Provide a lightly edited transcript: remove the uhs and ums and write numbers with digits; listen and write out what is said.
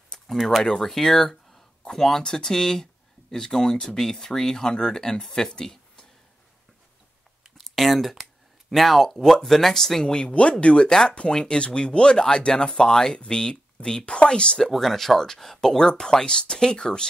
Let me write over here, quantity is going to be 350. And now, what the next thing we would do at that point is we would identify the price that we're going to charge, but we're price takers.